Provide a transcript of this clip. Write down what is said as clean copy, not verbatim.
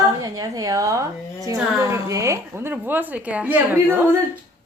어머니 안녕하세요. 네. 자. 지금 오늘은 예, 오늘은 무엇을 이렇게 하시려고? 예, 우리는 오늘.